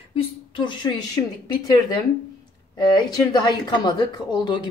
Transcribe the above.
Üst turşuyu şimdi bitirdim. İçini daha yıkamadık. Olduğu gibi.